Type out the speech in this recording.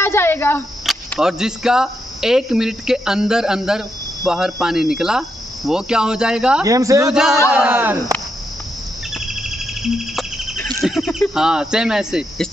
जाएगा। और जिसका 1 मिनट के अंदर अंदर बाहर पानी निकला वो क्या हो जाएगा? गेम से बाहर। हाँ सेम ऐसे।